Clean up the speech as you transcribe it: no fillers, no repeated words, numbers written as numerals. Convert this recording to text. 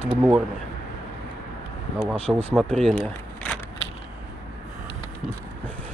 В норме. На ваше усмотрение.